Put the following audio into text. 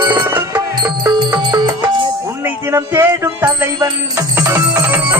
உன்னை தினம் தேடும் தலைவன்.